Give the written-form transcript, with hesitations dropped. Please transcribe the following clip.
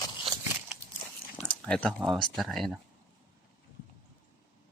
Ito mga master, ayan o.